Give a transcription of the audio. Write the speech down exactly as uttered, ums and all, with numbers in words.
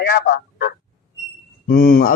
Apa? Hmm.